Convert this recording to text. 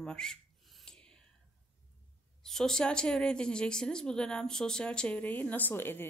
Var. Sosyal çevre edineceksiniz. Bu dönem sosyal çevreyi nasıl